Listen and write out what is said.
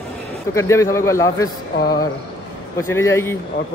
तो कर दिया अभी सबको अल्लाह हाफिज़, और वो चली जाएगी और।